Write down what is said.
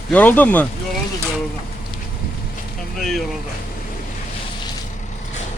Yoruldun mu? Yoruldum, yoruldum. Hem de iyi yoruldum.